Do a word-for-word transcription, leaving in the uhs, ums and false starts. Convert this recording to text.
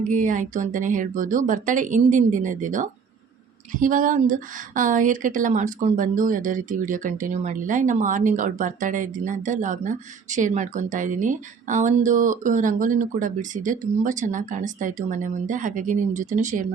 ಆಯಿತು ಅಂತಲೇ ಹೇಳ್ಬೋದು. ಬರ್ತಡೇ ಹಿಂದಿನ ದಿನದಿದು. ಇವಾಗ ಒಂದು ಹೇರ್ ಕಟ್ಟೆಲ್ಲ ಮಾಡಿಸ್ಕೊಂಡು ಬಂದು ಯಾವುದೇ ರೀತಿ ವಿಡಿಯೋ ಕಂಟಿನ್ಯೂ ಮಾಡಲಿಲ್ಲ. ಇನ್ನು ಮಾರ್ನಿಂಗ್ ಅವ್ಳ ಬರ್ತಡೇ ದಿನದ ಲಾಗ್ನ ಶೇರ್ ಮಾಡ್ಕೊತಾ ಇದ್ದೀನಿ. ಒಂದು ರಂಗೋಲಿನೂ ಕೂಡ ಬಿಡಿಸಿದ್ದೆ, ತುಂಬ ಚೆನ್ನಾಗಿ ಕಾಣಿಸ್ತಾ ಇತ್ತು ಮನೆ ಮುಂದೆ. ಹಾಗಾಗಿ ನಿಮ್ಮ ಜೊತೆನೂ ಶೇರ್.